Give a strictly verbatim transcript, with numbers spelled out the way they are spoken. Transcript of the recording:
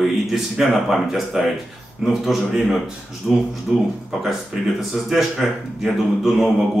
И для себя на память оставить. Но в то же время вот жду, жду, пока придет эс эс ди-шка. Я думаю, до Нового года.